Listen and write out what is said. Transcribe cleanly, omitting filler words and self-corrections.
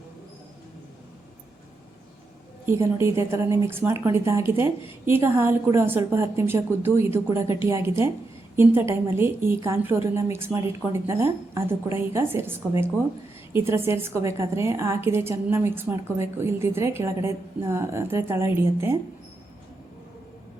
ಈಗ ನೋಡಿ, ಇದೇ ಥರನೇ ಮಿಕ್ಸ್ ಮಾಡ್ಕೊಂಡಿದ್ದಾಗಿದೆ. ಈಗ ಹಾಲು ಕೂಡ ಒಂದು ಸ್ವಲ್ಪ 10 ನಿಮಿಷ ಕುದ್ದು ಇದು ಕೂಡ ಗಟ್ಟಿಯಾಗಿದೆ. ಇಂಥ ಟೈಮಲ್ಲಿ ಈ ಕಾರ್ನ್ಫ್ಲೋರನ್ನು ಮಿಕ್ಸ್ ಮಾಡಿ ಇಟ್ಕೊಂಡಿದ್ನಲ್ಲ, ಅದು ಕೂಡ ಈಗ ಸೇರಿಸ್ಕೋಬೇಕು. ಈ ಥರ ಸೇರಿಸ್ಕೋಬೇಕಾದ್ರೆ ಹಾಕಿದೆ ಚೆನ್ನಾಗಿ ಮಿಕ್ಸ್ ಮಾಡ್ಕೋಬೇಕು. ಇಲ್ದಿದ್ರೆ ಕೆಳಗಡೆ ಅಂದರೆ ತಳ ಹಿಡಿಯುತ್ತೆ.